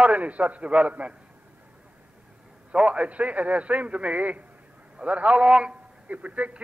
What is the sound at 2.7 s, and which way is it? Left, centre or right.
A man's voice, right.